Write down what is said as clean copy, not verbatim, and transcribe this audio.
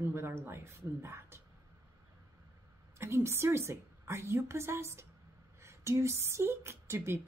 With our life than that. I mean, seriously, are you possessed? Do you seek to be